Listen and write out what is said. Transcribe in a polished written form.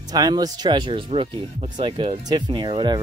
Timeless Treasures, rookie. Looks like a Tiffany.